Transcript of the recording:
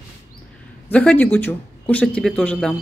Заходи, Гучу, кушать тебе тоже дам.